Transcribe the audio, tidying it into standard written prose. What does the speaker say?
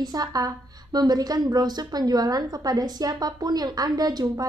Bisa A. Memberikan brosur penjualan kepada siapapun yang Anda jumpai.